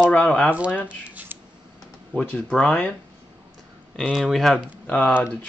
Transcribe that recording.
Colorado Avalanche, which is Brian. And we have